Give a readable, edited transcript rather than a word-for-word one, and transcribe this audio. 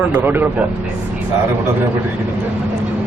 ഉണ്ട്, റോഡിൽ കൂടെ പോവാം. സാറ് ഫോട്ടോഗ്രാഫർ ഇരിക്കുന്നുണ്ട്.